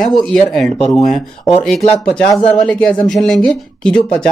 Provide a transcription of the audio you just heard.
वो year and पर हुए हैं। और 1,50,000 वाले के एजम्पशन लेंगे कि जो 50